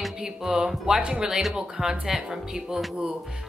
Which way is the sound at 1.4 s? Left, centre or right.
Centre.